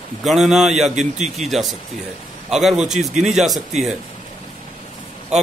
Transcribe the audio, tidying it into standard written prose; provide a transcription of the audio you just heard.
गणना या गिनती की जा सकती है। अगर वो चीज़ गिनी जा सकती है।